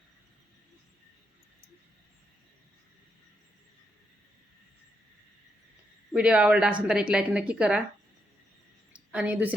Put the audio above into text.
Video आवडला असेल तर एक लाईक नक्की करा आणि दुसऱ्या.